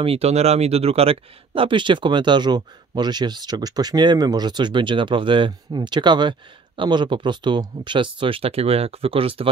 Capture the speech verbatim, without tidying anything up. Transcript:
Tonerami do drukarek. Napiszcie w komentarzu, może się z czegoś pośmiejemy, może coś będzie naprawdę ciekawe, a może po prostu przez coś takiego jak wykorzystywanie.